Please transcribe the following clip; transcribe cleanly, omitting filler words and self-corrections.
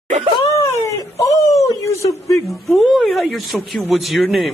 Hi. Oh, you're a big boy. Hi, you're so cute. What's your name?